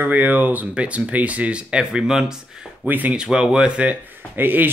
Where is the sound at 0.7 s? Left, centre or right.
Right.